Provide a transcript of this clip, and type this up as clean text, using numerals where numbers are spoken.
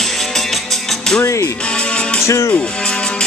3, 2.